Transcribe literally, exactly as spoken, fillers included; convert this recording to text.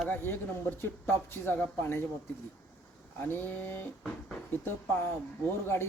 जागा एक नंबरची टॉपची जागा पाण्याच्या बाबतीतली आणि इथं पा बोर गाडी.